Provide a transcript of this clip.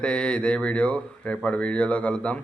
అయితే ఇదే వీడియో, రేపటి వీడియోలో కలుద్దాం.